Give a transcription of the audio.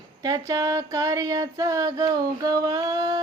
त्याच्या कार्याचा गवगवा.